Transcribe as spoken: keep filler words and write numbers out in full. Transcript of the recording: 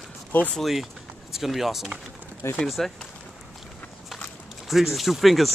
Hopefully, it's gonna be awesome. Anything to say? Raise two fingers.